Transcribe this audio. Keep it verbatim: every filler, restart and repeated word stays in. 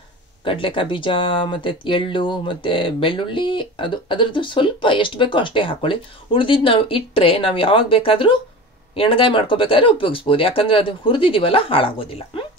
ಕಡಲೆಕಾಯಿ ಬೀಜ ಮತ್ತು ಎಳ್ಳು ಮತ್ತು ಬೆಳ್ಳುಳ್ಳಿ, ಅದು ಅದರದ್ದು ಸ್ವಲ್ಪ ಎಷ್ಟು ಬೇಕೋ ಅಷ್ಟೇ ಹಾಕ್ಕೊಳ್ಳಿ. ಉಳ್ದಿದ್ದು ನಾವು ಇಟ್ಟರೆ ನಾವು ಯಾವಾಗ ಬೇಕಾದರೂ ಎಣ್ಗಾಯಿ ಮಾಡ್ಕೋಬೇಕಾದ್ರೆ ಉಪಯೋಗಿಸ್ಬೋದು, ಯಾಕಂದರೆ ಅದು ಹುರಿದಿದ್ದೀವಲ್ಲ, ಹಾಳಾಗೋದಿಲ್ಲ.